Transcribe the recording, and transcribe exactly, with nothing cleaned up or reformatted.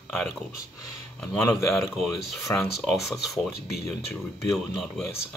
Articles. And one of the articles is France offers forty billion to rebuild Northwest.